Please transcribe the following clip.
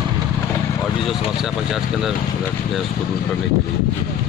और भी जो समस्या पंचायत के अंदर रहती है उसको दूर करने के लिए।